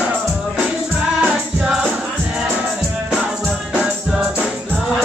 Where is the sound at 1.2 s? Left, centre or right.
Centre.